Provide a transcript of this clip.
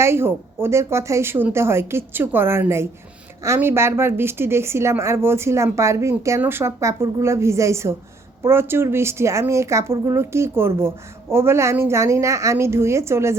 যাই হোক, ওদের কথাই শুনতে হয়, কিচ্ছু করার নাই। আমি বারবার বৃষ্টি দেখছিলাম আর বলছিলাম, পারভিন কেন সব কাপড়গুলো ভিজাইছো, প্রচুর বৃষ্টি, আমি এই কাপড়গুলো কি করব। ও বলে আমি জানি না, আমি ধুয়ে চলে।